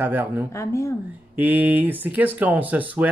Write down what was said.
Travers nous. Amen. Et c'est qu'est-ce qu'on se souhaite.